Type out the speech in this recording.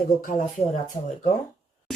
Tego kalafiora całego.